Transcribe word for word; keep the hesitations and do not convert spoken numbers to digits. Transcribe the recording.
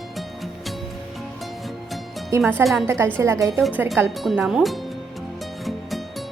ఈ మసాలా అంతా కలిసేలాగా అయితే ఒకసారి కలుపుకుందాము.